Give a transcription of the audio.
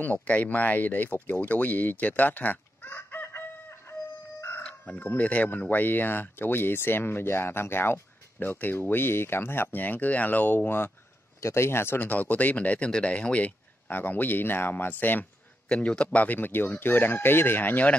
Một cây mai để phục vụ cho quý vị chơi Tết ha. Mình cũng đi theo mình quay cho quý vị xem và tham khảo. Được thì quý vị cảm thấy hợp nhãn cứ alo cho Tí ha, số điện thoại của Tí mình để trên tiêu đề ha quý vị. Còn quý vị nào mà xem kênh YouTube Ba Phim Miệt Vườn chưa đăng ký thì hãy nhớ đăng.